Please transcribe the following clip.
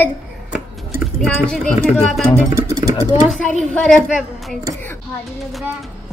ध्यान से देखें तो आप यहाँ पे बहुत सारी बर्फ है भाई, भारी लग रहा है।